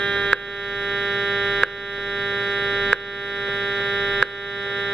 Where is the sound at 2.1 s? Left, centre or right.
Centre.